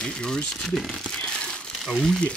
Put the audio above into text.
Get yours today. Oh yeah.